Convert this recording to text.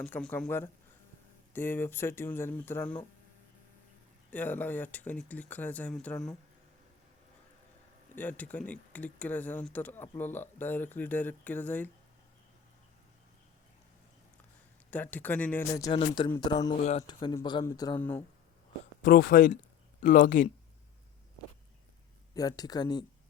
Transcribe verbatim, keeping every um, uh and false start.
बांधकाम कामगार ते वेबसाईट येऊन जाईल मित्रांनो. याला या ठिकाणी क्लिक करायचं आहे मित्रांनो. या ठिकाणी क्लिक केल्याच्या नंतर आपल्याला डायरेक्ट रिडायरेक्ट केलं जाईल. त्या ठिकाणी नेल्याच्या नंतर मित्रांनो, या ठिकाणी बघा मित्रांनो, profile log in या ठिकाणी.